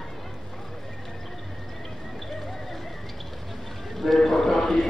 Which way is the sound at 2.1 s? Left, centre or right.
Centre.